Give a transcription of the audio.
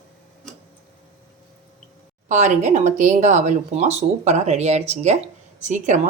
பாருங்கள், நம்ம தேங்காய் அவல் உப்புமா சூப்பராக ரெடி ஆகிடுச்சுங்க. சீக்கிரமாக.